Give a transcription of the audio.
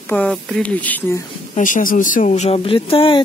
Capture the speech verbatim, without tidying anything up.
Поприличнее. А сейчас он все уже облетает.